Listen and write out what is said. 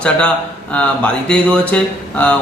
বাচ্চাটা বাড়িতেই রয়েছে।